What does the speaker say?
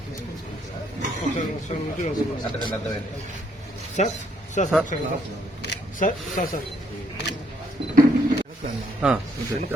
అర్థమైంది, అర్థమైంది. Sir, sir, sir, sir, sir, sir. Okay.